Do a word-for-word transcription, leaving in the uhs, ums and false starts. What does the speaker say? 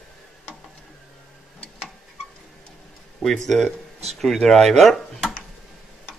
With the screwdriver.